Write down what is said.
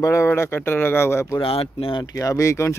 बड़ा बड़ा कटर लगा हुआ है पूरा आठ ने आठ के। अभी कौन।